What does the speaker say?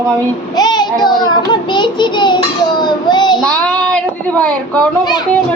আমি এই তো আমার বেশি রে তো। না, এটা দিদি ভাইয়ের কোনো মতে।